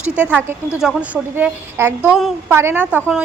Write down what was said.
থাকে, কিন্তু যখন শরীরে একদম পারে না তখন।